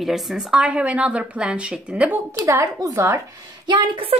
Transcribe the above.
I have another plan şeklinde. Bu gider uzar. Yani kısa.